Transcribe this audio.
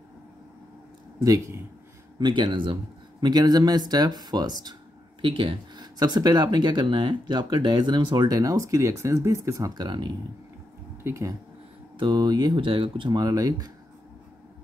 देखिए मैकेनिज्म में step first, ठीक है, सबसे पहले आपने क्या करना है, जो आपका डायज़ोनियम सॉल्ट है ना उसकी रिएक्शन इस बेस के साथ करानी है, ठीक है। तो ये हो जाएगा कुछ हमारा लाइक।